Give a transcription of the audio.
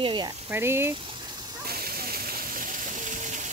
Yet. Ready?